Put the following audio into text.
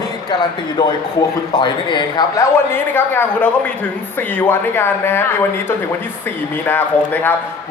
ที่การันตีโดยครัวคุณต๋อยนั่นเองครับ และวันนี้นะครับงานของเราก็มีถึง 4 วันด้วยกันนะฮะมีวันนี้จนถึงวันที่ 4 มีนาคมนะครับ